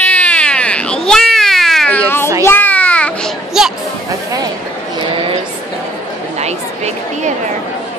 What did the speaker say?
Yeah. Are you excited? Yeah. Yes. Okay, here's the nice big theater.